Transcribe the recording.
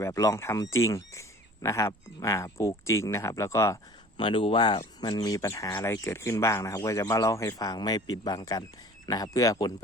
แบบลองทำจริง นะครับปลูกจริงนะครับ แล้วก็มาดูว่ามันมีปัญหาอะไรเกิดขึ้นบ้างนะครับ ก็จะมาเล่าให้ฟังไม่ปิดบังกันนะครับ เพื่อผล